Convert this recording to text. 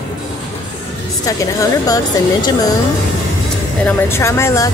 Stuck in $100 in Ninja Moon, and I'm gonna try my luck.